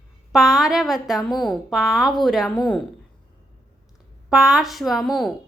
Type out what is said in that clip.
పారవతము పావురము. పార్శ్వము.